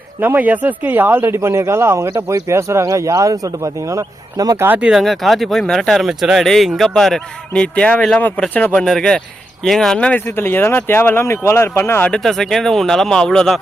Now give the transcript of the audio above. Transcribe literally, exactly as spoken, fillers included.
நம்ம எஸ்எஸ்கே ஆள் ரெடி பண்ணியிருக்காங்களா, அவங்ககிட்ட போய் பேசுகிறாங்க. யாருன்னு சொல்லிட்டு பார்த்தீங்கன்னா நம்ம கார்த்தி தாங்க. கார்த்தி போய் மிரட்ட ஆரம்பிச்சிடா. டேய் இங்கே பாரு, நீ தேவையில்லாமல் பிரச்சனை பண்ணிருக்க, எங்கள் அண்ணன் விஷயத்தில் எதனா தேவையில்லாமல் நீ கோளாறு பண்ண அடுத்த செகண்ட் உன் நிலமை அவ்வளோதான்.